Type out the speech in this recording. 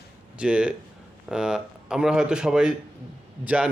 যে আমরা হয়তো সবাই জানি।